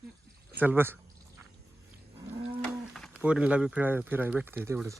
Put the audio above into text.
चल बस. पोरींला बी फिराय भेटते तेवढंच.